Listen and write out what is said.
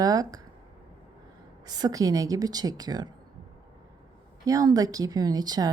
Sık iğne gibi çekiyorum. Yandaki ipimin içerisine.